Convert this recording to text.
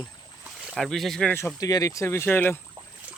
আর বিশেষ করে সবথেকে রিস্কের বিষয় হলো।